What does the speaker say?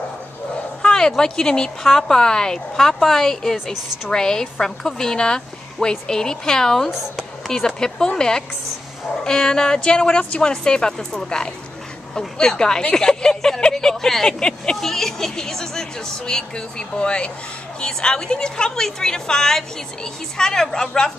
Hi, I'd like you to meet Popeye. Popeye is a stray from Covina, weighs 80 pounds. He's a pit bull mix. And Jana, what else do you want to say about this little guy? A big guy. Big guy, yeah, he's got a big old head. He's just such a sweet, goofy boy. He's we think he's probably 3 to 5. He's had a rough